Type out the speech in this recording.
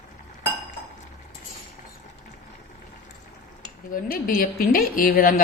ఇదిగోండి బియ్యం పిండి ఈ విధంగా.